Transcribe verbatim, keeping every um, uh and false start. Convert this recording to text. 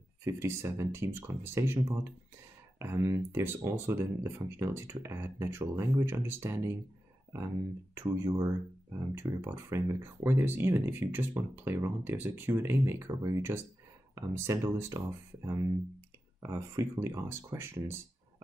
fifty-seven Teams conversation bot. Um, there's also then the functionality to add natural language understanding um, to your um, to your bot framework. Or there's even, if you just want to play around, there's a Q and A maker where you just um, send a list of um, uh, frequently asked questions.